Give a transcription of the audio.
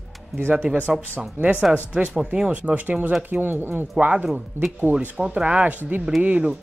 Desativa essa opção. Nessas três pontinhos, nós temos aqui um quadro de cores, contraste, de brilho.